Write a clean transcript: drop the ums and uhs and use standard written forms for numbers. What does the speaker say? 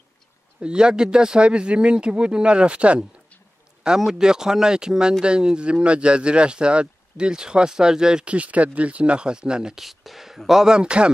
یک عده صاحب زمین که بود اونا رفتن، امو دهقانایی که منده این زمینا جزیره شده، دل چی خواست هر جای کشت کرد، دل چی نخواست نکشت. آبم کمه.